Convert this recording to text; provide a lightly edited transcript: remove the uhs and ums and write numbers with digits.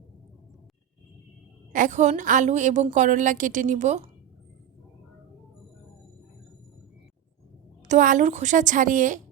এখন আলু এবং করলা কেটে নিব। তো আলুর খোসা ছাড়িয়ে